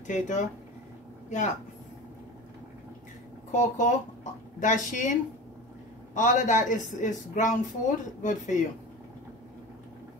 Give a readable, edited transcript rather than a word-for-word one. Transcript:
Potato, yeah, cocoa, dasheen, all of that is ground food, good for you.